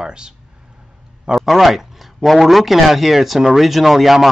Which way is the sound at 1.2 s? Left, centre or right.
Centre.